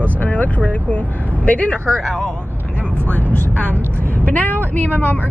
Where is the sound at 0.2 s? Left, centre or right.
Left.